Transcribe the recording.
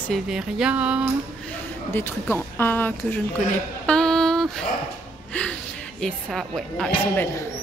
Severia, des trucs en A que je ne connais pas. Et ça, ouais, ah, elles sont belles.